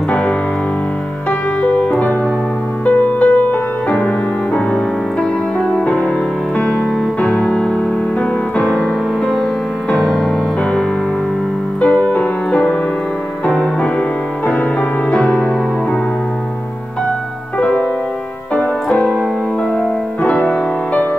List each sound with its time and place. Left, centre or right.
1.6 s music: left
5.9 s music: left
10.0 s music: centre
11.8 s music: left
14.5 s music: left
17.6 s music: left
20.2 s music: left